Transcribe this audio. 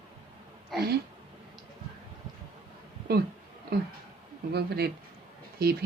เอ๊ะ อุ้ย อุ้ย เบิ่งเพิ่นเฮ็ด ถีบ